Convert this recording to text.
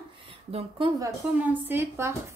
Donc on va commencer par